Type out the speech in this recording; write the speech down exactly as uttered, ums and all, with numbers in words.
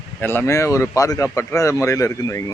எல்லாமே ஒரு பாதுகாப்பற்ற முறையில் இருக்குன்னு வைங்களேன்.